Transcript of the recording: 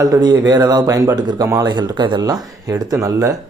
already வேறு ஏதாவது பயன்பாட்டுக்கு இருக்க மாலைகள் இருக்கா, இதெல்லாம் எடுத்து நல்ல